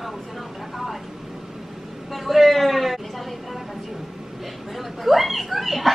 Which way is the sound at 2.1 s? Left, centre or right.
Centre.